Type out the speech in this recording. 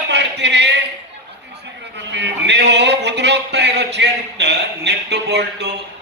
ಮಾಡ್ತೀರಿ? ನೀವು ಉದುರೋಗ್ತಾ ಇರೋ ಚೇನ್ ನೆಟ್ಟು ಬೋಲ್ಟು.